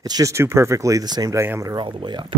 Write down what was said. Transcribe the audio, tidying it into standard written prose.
It's just too perfectly the same diameter all the way up.